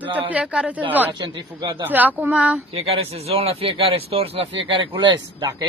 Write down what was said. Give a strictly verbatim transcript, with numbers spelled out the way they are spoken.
La fiecare sezon. Da, la centrifugat, da. Și acum... Fiecare sezon, la fiecare stors, la fiecare cules. Dacă